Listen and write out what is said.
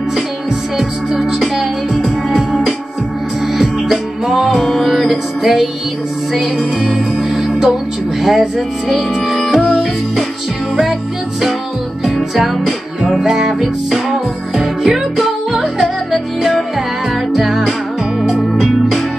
Thing seems to change, the more they stay the same. Don't you hesitate, girls, put your records on. Tell me your favorite song. You go ahead, let your hair down.